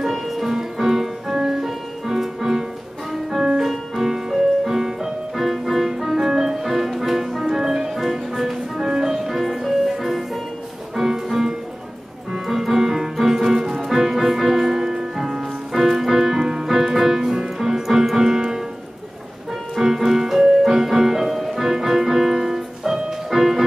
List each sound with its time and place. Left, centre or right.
0.0 s music: centre
16.3 s music: centre
16.6 s music: centre
19.7 s music: centre